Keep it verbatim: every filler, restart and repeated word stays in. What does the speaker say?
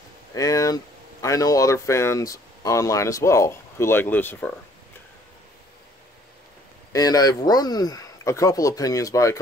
And I know other fans online as well who like Lucifer. And I've run a couple opinions by a